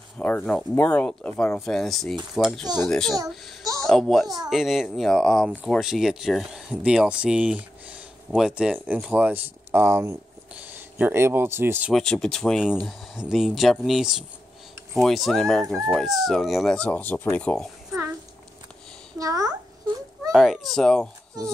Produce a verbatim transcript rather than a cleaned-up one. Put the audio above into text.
Or no, World of Final Fantasy Collector's Edition. Of what's in it, you know, um, of course you get your D L C with it, and plus, um, you're able to switch it between the Japanese voice and American voice. So, you know, that's also pretty cool. Alright, so.